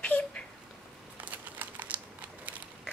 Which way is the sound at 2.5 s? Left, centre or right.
Right.